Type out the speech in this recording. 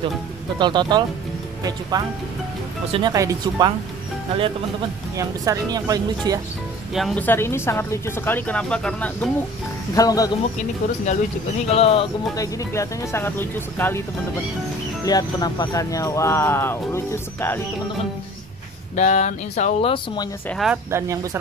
Tuh, totol-totol kayak cupang, maksudnya kayak di cupang. Nah, lihat teman-teman, yang besar ini yang paling lucu ya. Yang besar ini sangat lucu sekali. Kenapa? Karena gemuk. Kalau nggak gemuk ini kurus nggak lucu. Ini kalau gemuk kayak gini kelihatannya sangat lucu sekali teman-teman. Lihat penampakannya, wow, lucu sekali teman-teman. Dan insya Allah semuanya sehat. Dan yang besar